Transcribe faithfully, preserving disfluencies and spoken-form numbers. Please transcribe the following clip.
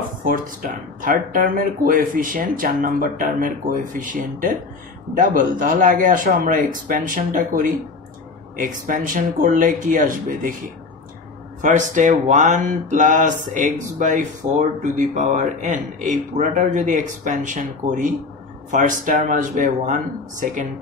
Fourth term. Third টার্মের coefficient চার নম্বর টার্মের কোএফিসিয়েন্টের ডাবল। তাহলে আগে আসো আমরা এক্সপ্যানশনটা করি। এক্সপ্যানশন করলে কি আসবে দেখি। ফার্স্টে one plus x by four to the power n, এই পুরাটার যদি এক্সপ্যানশন করি, ফার্স্ট টার্ম আসবে ওয়ান, সেকেন্ড।